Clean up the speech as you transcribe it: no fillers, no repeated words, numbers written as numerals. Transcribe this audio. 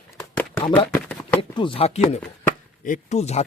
আমরা একটু ঝাঁকিয়ে নেব, একটু।